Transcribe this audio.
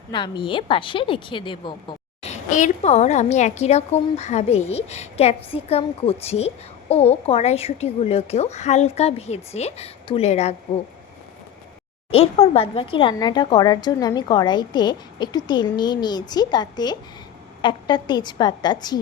নামিয়ে পাশে রেখে দেব। এরপর আমি একই রকমভাবেই ক্যাপসিকাম কুচি ও কড়াইশুঁটিগুলোকেও হালকা ভেজে তুলে রাখবো। এরপর বাদবাকি রান্নাটা করার জন্য আমি কড়াইতে একটু তেল নিয়ে নিয়েছি, তাতে একটা তেজপাতা।